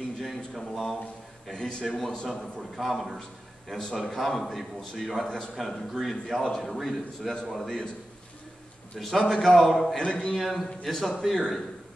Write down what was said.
King James come along, and he said we want something for the commoners, and so the common people, so you don't have to have some kind of degree in theology to read it. So that's what it is. There's something called, and again, it's a theory.